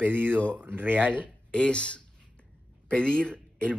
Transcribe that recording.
pedido real es pedir el